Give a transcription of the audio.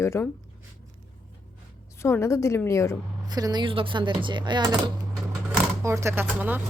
Sonra da dilimliyorum. Fırını 190 dereceye ayarladım. Orta katmana.